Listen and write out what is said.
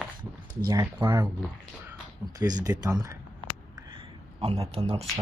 Il y a un coin où on peut se détendre en attendant que ce soit.